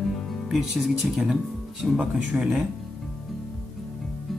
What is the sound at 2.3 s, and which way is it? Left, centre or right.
Speech, right.